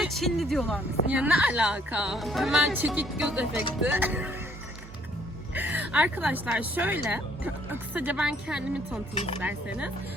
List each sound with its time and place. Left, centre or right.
0.0 s speech: centre
5.5 s speech: centre
9.1 s speech: centre
9.4 s speech: centre